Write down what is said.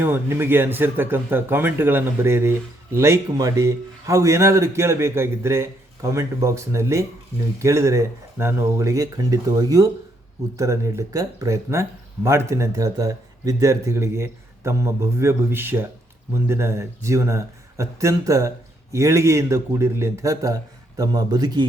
ನೀವು ನಿಮಗೆ ಅನಿಸಿರ್ತಕ್ಕಂಥ ಕಾಮೆಂಟ್ಗಳನ್ನು ಬರೆಯಿರಿ, ಲೈಕ್ ಮಾಡಿ ಹಾಗೂ ಏನಾದರೂ ಕೇಳಬೇಕಾಗಿದ್ದರೆ ಕಾಮೆಂಟ್ ಬಾಕ್ಸ್ನಲ್ಲಿ ನೀವು ಕೇಳಿದರೆ ನಾನು ಅವುಗಳಿಗೆ ಖಂಡಿತವಾಗಿಯೂ ಉತ್ತರ ನೀಡಲಿಕ್ಕೆ ಪ್ರಯತ್ನ ಮಾಡ್ತೀನಿ ಅಂತ ಹೇಳ್ತಾ, ವಿದ್ಯಾರ್ಥಿಗಳಿಗೆ ತಮ್ಮ ಭವ್ಯ ಭವಿಷ್ಯ, ಮುಂದಿನ ಜೀವನ ಅತ್ಯಂತ ಏಳಿಗೆಯಿಂದ ಕೂಡಿರಲಿ ಅಂತ ಹೇಳ್ತಾ ತಮ್ಮ ಬದುಕಿ.